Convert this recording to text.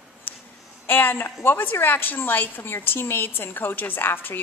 And what was your reaction like from your teammates and coaches after you